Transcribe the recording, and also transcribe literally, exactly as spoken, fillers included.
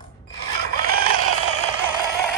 (no speech)